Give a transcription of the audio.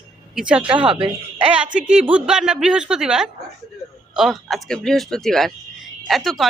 কিছু একটা হবে। এই আজকে কি বুধবার না বৃহস্পতিবার? ও আজকে বৃহস্পতিবার। এত।